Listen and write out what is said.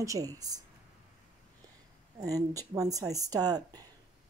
Energies. And once I start